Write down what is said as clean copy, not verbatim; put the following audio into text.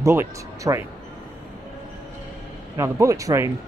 Bullet train. Now the bullet train